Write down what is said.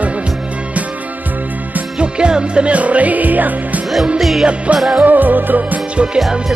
Yo que antes me reía de un día para otro, yo que antes